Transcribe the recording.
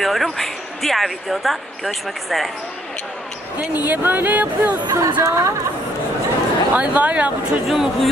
Diğer videoda görüşmek üzere. Ya niye böyle yapıyorsun Can? Ay var ya bu çocuğun huyu.